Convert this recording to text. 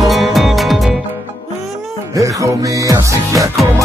Έχω μία ψυχή ακόμα.